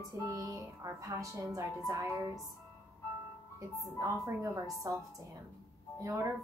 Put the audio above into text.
Our passions, our desires. It's an offering of ourself to Him. In order